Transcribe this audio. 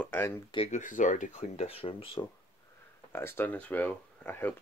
And Giggles has already cleaned this room, so that's done as well. I helped.